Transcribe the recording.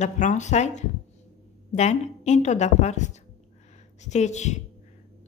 The front side, then into the first stitch.